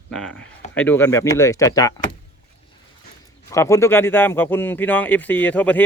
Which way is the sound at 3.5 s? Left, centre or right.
Centre.